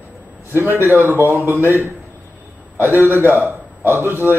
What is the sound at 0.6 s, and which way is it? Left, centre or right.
A man's voice, right.